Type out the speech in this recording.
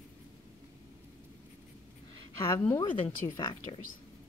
have more than two factors.